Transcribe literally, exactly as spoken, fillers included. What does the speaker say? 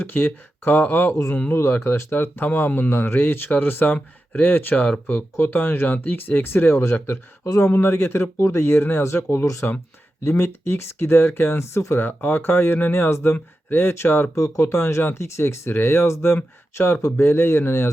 Ki K A uzunluğu da arkadaşlar tamamından R'yi çıkarırsam R çarpı kotanjant x eksi R olacaktır. O zaman bunları getirip burada yerine yazacak olursam limit x giderken sıfıra A K yerine ne yazdım? R çarpı kotanjant x eksi R yazdım. Çarpı B L yerine ne yazdım?